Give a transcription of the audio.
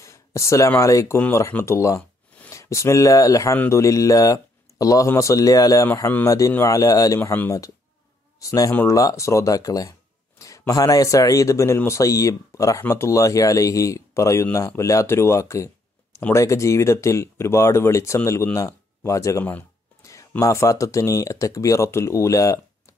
അസ്സലാമു അലൈക്കും വറഹ്മത്തുള്ളാഹി. ബിസ്മില്ലാ, അൽഹംദുലില്ലാ, അല്ലാഹുമ്മ സല്ലി അലാ മുഹമ്മദിൻ വഅലാ ആലി മുഹമ്മദ്. സ്നേഹമുള്ള ശ്രോതാക്കളെ, മഹാനായ സഈദ് ബിനുൽ മുസയ്യിബ് റഹ്മത്തുള്ളാഹി അലൈഹി പറയുന്ന വല്ലാത്തൊരു വാക്ക് നമ്മുടെയൊക്കെ ജീവിതത്തിൽ ഒരുപാട് വെളിച്ചം നൽകുന്ന വാചകമാണ്. മാ ഫാത്തത്തിനി അത്തക്ബീറത്തുൽ ഊല.